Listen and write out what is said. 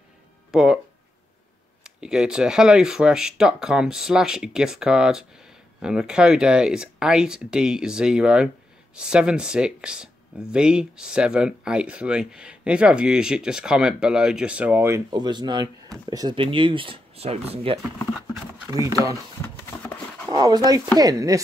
But you go to hellofresh.com/giftcard, and the code there is 8D076V783. And if you have used it, just comment below just so I and others know this has been used, so it doesn't get redone. Oh, there's no pin in this